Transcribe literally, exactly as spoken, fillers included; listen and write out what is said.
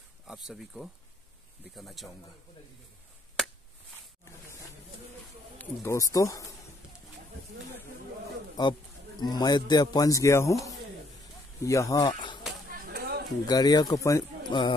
आप सभी को दिखाना चाहूँगा। दोस्तों, अब मैं अयोध्या पहुंच गया हूँ। यहाँ गाड़ियाँ को।